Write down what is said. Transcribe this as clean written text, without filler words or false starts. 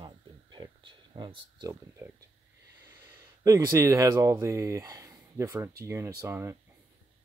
Not been picked. It's still been picked. But you can see it has all the different units on it.